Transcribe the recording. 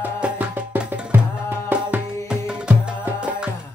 Kali Jaya.